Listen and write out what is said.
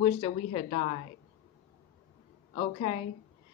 Wish that we had died. Okay?